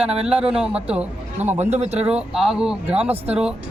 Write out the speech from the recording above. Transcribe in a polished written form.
ನಾವೆಲ್ಲರೂ ಮತ್ತು ನಮ್ಮ ಬಂಧು ಮಿತ್ರರು ಹಾಗೂ ಗ್ರಾಮಸ್ಥರು.